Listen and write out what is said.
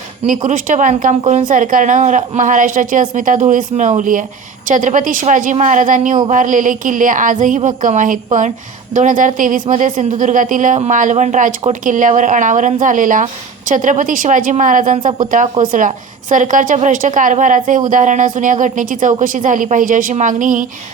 निकृष्ट बांधकाम करून सरकारनं महाराष्ट्राची अस्मिता धुळीस मिळवली आहे. छत्रपती शिवाजी महाराजांनी उभारलेले किल्ले आजही भक्कम आहेत, पण 2023मध्ये सिंधुदुर्गातील मालवण राजकोट किल्ल्यावर अनावरण झालेला छत्रपती शिवाजी महाराजांचा पुतळा कोसळला. सरकारच्या भ्रष्ट कारभाराचे हे उदाहरण असून या घटनेची चौकशी झाली पाहिजे, अशी मागणीही.